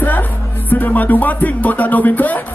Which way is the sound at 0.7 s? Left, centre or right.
Left.